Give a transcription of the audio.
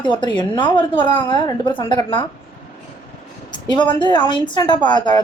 ஒருத்தர் என்ன வருது வராங்க, ரெண்டு பேரும் சண்டை கட்டினா. இவ வந்து அவன் இன்ஸ்டண்ட்டாக.